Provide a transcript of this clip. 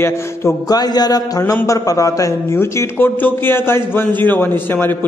है। तो गाइस यार अब थर्ड नंबर पर आता है new cheat code जो कि है गाइस 101। इससे हमारी।